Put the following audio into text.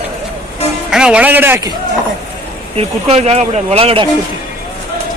ಅಣ್ಣ, ಒಳಗಡೆ ಹಾಕಿ. ಇಲ್ಲಿ ಕುತ್ಕೊಳ್ಳೋ ಜಾಗ ಬಿಡ, ಒಳಗಡೆ ಹಾಕ್ಬಿಡ್ತೀವಿ.